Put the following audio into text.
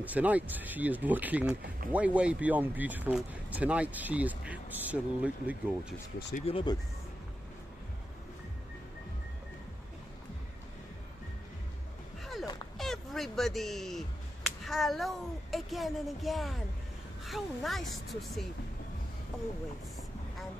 Tonight she is looking way, way beyond beautiful. Tonight she is absolutely gorgeous. We'll see you Leboeuf. Hello everybody! Hello again and again. How nice to see always and